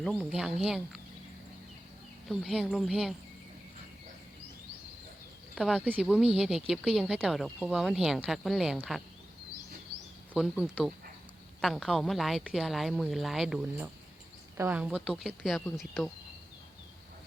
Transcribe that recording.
ลมบักอย่างแฮง ลมแฮง ลมแฮง แต่ว่าคือสิบ่มีเห็ดให้เก็บคือจั่งเขาเจ้าดอก เพราะว่ามันแห้งคัก มันแล้งคัก ฝนเพิ่งตก ตั้งเค้ามาหลายเทื่อหลายมื้อหลายโดนแล้ว แต่ว่าหั้นบ่ตกจักเทื่อ เพิ่งสิตก